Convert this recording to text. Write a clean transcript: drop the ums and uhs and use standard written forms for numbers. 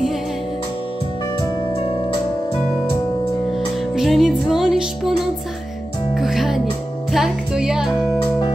Że nie dzwonisz po nocach, kochanie, tak to ja.